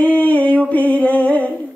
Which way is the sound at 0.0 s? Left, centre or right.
Left.